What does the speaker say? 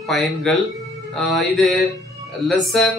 பயன்கள். இது லெசன்.